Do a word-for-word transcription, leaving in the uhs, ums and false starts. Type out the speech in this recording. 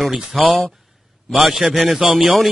تروریست ها و شبه نظامیان.